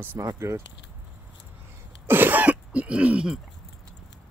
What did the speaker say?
That's not good.